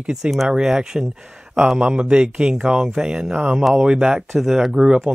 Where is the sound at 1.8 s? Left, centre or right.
Right.